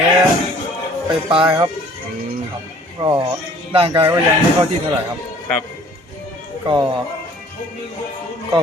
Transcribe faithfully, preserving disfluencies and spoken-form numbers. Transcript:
ไปปลายครับ อืม ครับ ก็ร่างกายก็ยังไม่เข้าที่เท่าไหร่ครับ ครับ ก็ ก็